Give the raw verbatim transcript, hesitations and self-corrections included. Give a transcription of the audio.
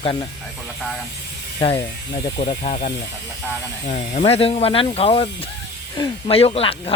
กันนะ ขายคนราคากัน ใช่ น่าจะกดราคากันแหละ ตัดราคากันหน่อย เออหมายถึงวันนั้นเขา มายกหลักเขา